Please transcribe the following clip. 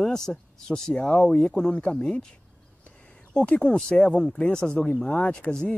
Social e economicamente, ou que conservam crenças dogmáticas e